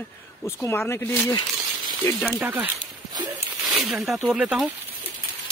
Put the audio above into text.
उसको मारने के लिए ये डंडा तोड़ लेता हूँ।